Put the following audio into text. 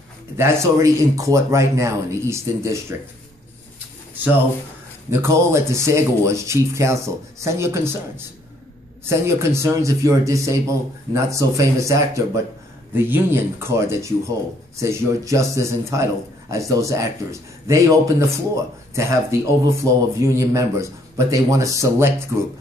That's already in court right now in the Eastern District. So, Nicole at the SAG Awards, Chief Counsel, send your concerns. Send your concerns if you're a disabled, not so famous actor, but the union card that you hold says you're just as entitled as those actors. They open the floor to have the overflow of union members, but they want a select group.